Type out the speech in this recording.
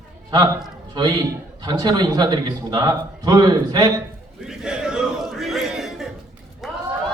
자, 저희 단체로 인사드리겠습니다. 둘, 셋.